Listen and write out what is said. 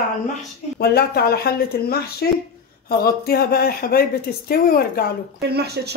على المحشي، ولعت على حلة المحشي، هغطيها بقى يا حبايبي تستوي وارجع لكم. المحشي.